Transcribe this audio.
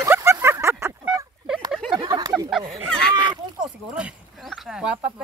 Pungko siguro. Wapa.